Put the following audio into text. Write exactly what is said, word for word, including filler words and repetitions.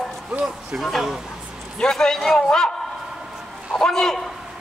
優生ユニオンはここに。